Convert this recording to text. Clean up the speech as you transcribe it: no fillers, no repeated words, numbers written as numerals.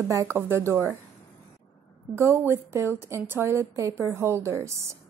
Back of the door. Go with built-in toilet paper holders.